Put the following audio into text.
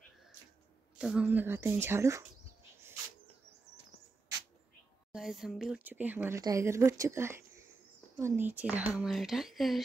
तो हम लगाते हैं झाड़ू। गाइस हम भी उठ चुके हैं, हमारा टाइगर भी उठ चुका है और नीचे रहा हमारा टाइगर।